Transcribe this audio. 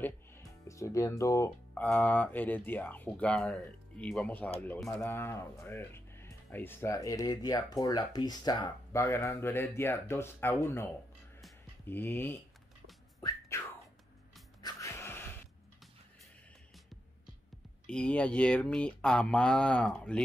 Estoy viendo a Heredia jugar y vamos a darle a ver. Ahí está Heredia por la pista. Va ganando Heredia 2-1. Y ayer mi amada